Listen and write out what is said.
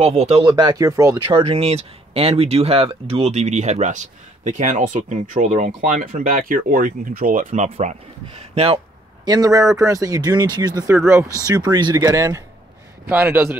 12-volt outlet back here for all the charging needs, and we do have dual DVD headrests. They can also control their own climate from back here, or you can control it from up front. Now, in the rare occurrence that you do need to use the third row, super easy to get in. Kind of does it.